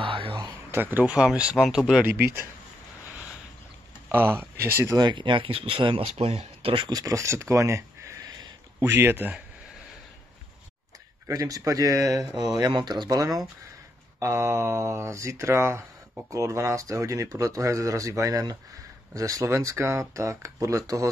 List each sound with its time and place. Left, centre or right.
0.0 s a sound: right
0.7 s speech: right
1.1 s speech: centre
2.0 s speech: right
4.1 s speech: right
4.9 s speech: right
6.9 s speech: right
8.7 s speech: right
11.2 s speech: right
12.5 s speech: right
14.2 s speech: right